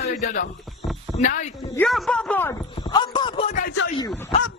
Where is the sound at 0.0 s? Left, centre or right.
Left.